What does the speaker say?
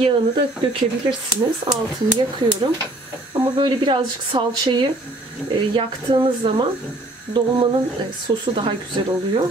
Yağını da dökebilirsiniz. Altını yakıyorum. Ama böyle birazcık salçayı yaktığınız zaman dolmanın sosu daha güzel oluyor.